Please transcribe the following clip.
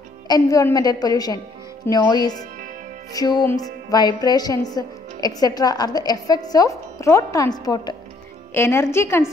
Environmental pollution, noise, fumes, vibrations, etc. are the effects of road transport. Energy.